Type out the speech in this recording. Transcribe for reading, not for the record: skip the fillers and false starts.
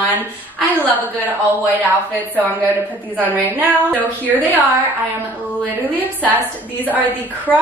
I love a good all-white outfit, so I'm going to put these on right now. So here they are. I am literally obsessed. These are the